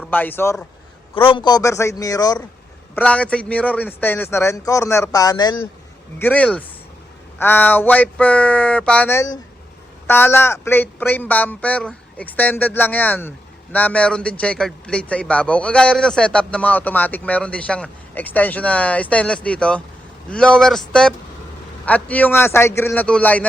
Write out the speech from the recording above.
Visor, chrome cover side mirror, bracket side mirror in stainless na rin, corner panel, grills, wiper panel, tala, plate frame, bumper, extended lang yan na meron din checkered plate sa ibabaw. Kagaya rin ng setup ng mga automatic, meron din siyang extension na stainless dito. Lower step, at yung side grill na two liner.